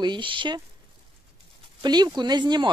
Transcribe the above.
Ближче. Плівку не знімаю.